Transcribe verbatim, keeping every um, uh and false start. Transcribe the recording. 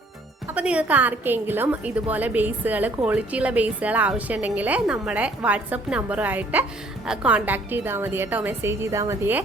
അപ്പോൾ നിങ്ങൾക്ക് ആർക്കെങ്കിലും ഇതുപോലെ ബേസുകൾ, ക്വാളിറ്റിയുള്ള ബേസുകൾ ആവശ്യമുണ്ടെങ്കിൽ നമ്മുടെ വാട്സപ്പ് നമ്പറുമായിട്ട് കോൺടാക്ട് ചെയ്താൽ മതി കേട്ടോ, മെസ്സേജ് ചെയ്താൽ മതിയേ.